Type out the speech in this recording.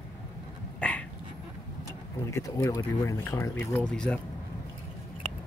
I want to get the oil everywhere in the car. Let me roll these up.